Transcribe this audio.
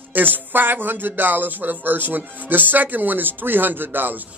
It's $500 for the first one. The second one is $300.